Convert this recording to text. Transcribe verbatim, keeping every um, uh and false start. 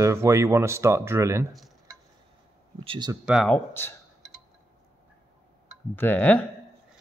Of where you want to start drilling, which is about there.